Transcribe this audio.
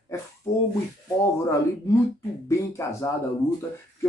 É fogo e pólvora ali, muito bem casada a luta, porque